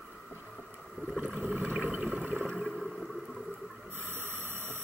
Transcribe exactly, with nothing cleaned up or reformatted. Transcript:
(no speech)